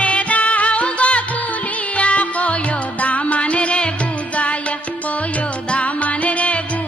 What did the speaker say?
দাও গো তুলিয়া, কয় দামান রে বুঝাইয়া, কয় দামান রে।